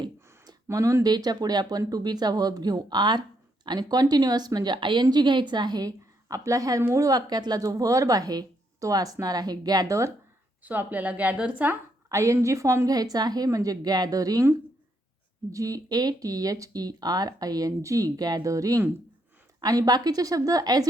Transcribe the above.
म्हणून देच्या पुढे आपण टू बीचा व्हर्ब घेऊ आर आणि कॉन्टिन्युअस म्हणजे ING घ्यायचं आहे. आपला ह्या मूळ वाक्यातला जो व्हर्ब आहे तो असणार आहे गॅदर. सो आपल्याला गॅदरचा ING form घ्यायचा आहे, म्हणजे gathering, gathering, gathering. आणि बाकीचे शब्द ॲज.